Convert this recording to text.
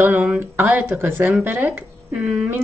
Álltak az emberek.